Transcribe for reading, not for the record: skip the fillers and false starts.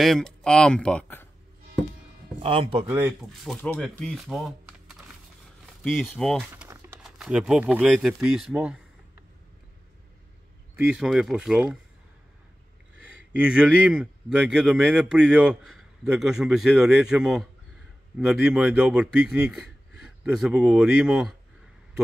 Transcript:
Vem, ampak, glej, poslal mi je pismo, lepo poglejte pismo, pismo mi je poslal. In želim, da enkrat do mene pridejo, da kakšno besedo rečemo, naredimo en dober piknik, da se pogovorimo.